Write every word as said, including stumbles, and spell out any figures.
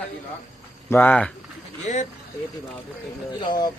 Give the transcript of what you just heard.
ว่า เย็ด ที่หลอก